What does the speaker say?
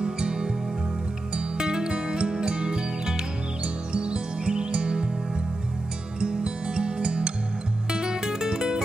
(no speech)